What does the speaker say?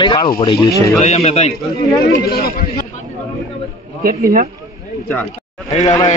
કાળું પડી ગયું છે. કેટલી છે?